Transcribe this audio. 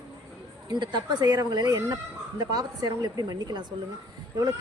இந்த தப்பை செய்கிறவங்கள என்ன, இந்த பாவத்தை செய்கிறவங்களை எப்படி மன்னிக்கலாம் சொல்லுங்கள்? எவ்வளோ.